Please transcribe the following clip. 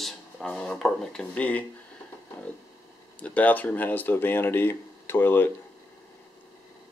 An apartment can be. The bathroom has the vanity, toilet.